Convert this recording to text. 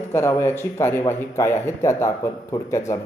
करावयाची कार्यवाही काय आहे ते आता आपण थोडक्यात जाणून.